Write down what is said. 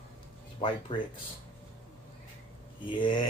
It's white bricks. Yeah.